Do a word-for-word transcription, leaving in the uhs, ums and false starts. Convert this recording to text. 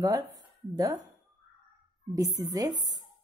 The diseases.